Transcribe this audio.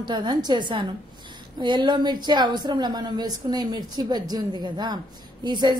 ఉంటుందని చేశాను. ఎల్లో మిర్చి అవసరంలో మనం వేసుకునే మిర్చి బజ్జీ ఉంది కదా, ఈ సైజు.